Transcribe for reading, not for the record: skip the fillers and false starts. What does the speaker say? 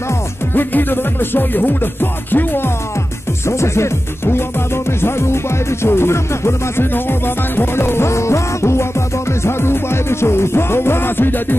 With either I'm gonna show you who the fuck you are. So check it. Who am I, is Haru by the truth? What am I saying over man? Who am I, is Haru by the truth? What am I see that?